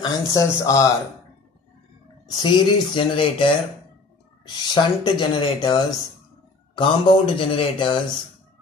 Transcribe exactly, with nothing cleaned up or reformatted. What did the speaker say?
Answers are series generator, shunt generators, compound generators.